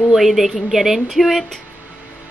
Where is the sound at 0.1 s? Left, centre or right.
Centre.